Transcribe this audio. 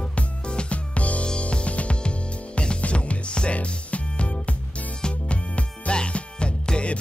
And Tony said that David.